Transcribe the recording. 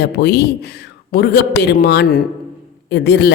போய் முருகப்பெருமான் எதிரில்.